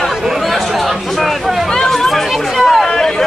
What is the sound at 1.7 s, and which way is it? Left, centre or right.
Chatter, centre.